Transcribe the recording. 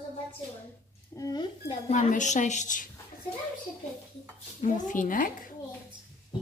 Zobaczyłem. Dobra. Mamy 6 muffinek.